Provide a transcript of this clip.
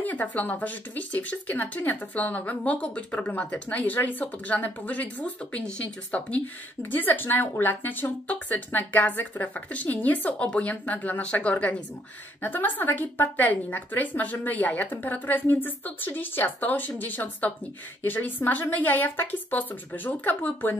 Teflonowe rzeczywiście i wszystkie naczynia teflonowe mogą być problematyczne, jeżeli są podgrzane powyżej 250 stopni, gdzie zaczynają ulatniać się toksyczne gazy, które faktycznie nie są obojętne dla naszego organizmu. Natomiast na takiej patelni, na której smażymy jaja, temperatura jest między 130 a 180 stopni. Jeżeli smażymy jaja w taki sposób, żeby żółtka były płynne,